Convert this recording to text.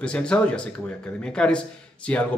Especializados, ya sé que voy a Academia Cares. Si algo